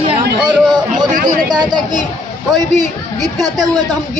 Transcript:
और मोदी जी ने कहा था कि कोई भी गीत गाते हुए तो हम।